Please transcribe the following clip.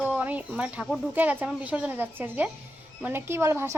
তো আমি মানে ঠাকুর ঢুকে গেছে, আমি বিসর্জনে যাচ্ছি আজকে। মানে কি বল ভাষা।